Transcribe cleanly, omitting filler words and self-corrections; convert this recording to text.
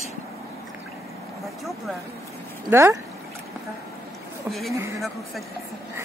Она теплая. Да? Да. Я не буду на круг садиться.